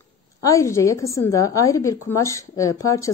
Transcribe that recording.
Ayrıca yakasında ayrı bir kumaş parçası.